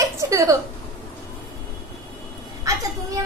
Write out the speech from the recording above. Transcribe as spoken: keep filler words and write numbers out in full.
ছিল। আচ্ছা তুমি।